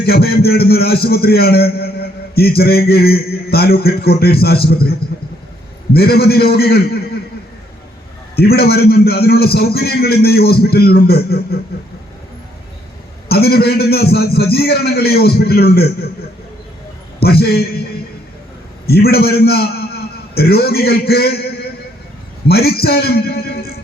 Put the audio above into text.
അഭയം തേടുന്ന ഒരു ആശുപത്രിയാണ് ഈ ചിറയൻകീഴ് താലൂക്ക് ഹെഡ്ക്വാർട്ടേഴ്സ് ആശുപത്രി. നിരവധി രോഗികൾ ഇവിടെ വരുന്നുണ്ട്. അതിനുള്ള സൗകര്യങ്ങൾ ഇന്ന് ഈ ഹോസ്പിറ്റലിലുണ്ട്. അതിനു വേണ്ടുന്ന സജ്ജീകരണങ്ങൾ ഈ ഹോസ്പിറ്റലിലുണ്ട്. പക്ഷേ ഇവിടെ വരുന്ന രോഗികൾക്ക് മരിച്ചാലും